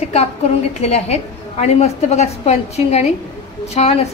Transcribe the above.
काप करून घेतलेले आहेत आणि मस्त बघा स्पंचिंग आणि छान असं.